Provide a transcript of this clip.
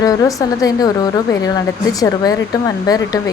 ഓരോരോ സ്ഥലത്ത് അതിന്റെ ഓരോരോ പേരുകളാണ്. ഇത് ചെറുപയറിട്ടും വൻപയറിട്ടും.